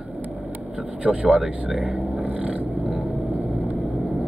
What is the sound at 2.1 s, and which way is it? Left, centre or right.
Vehicle, right.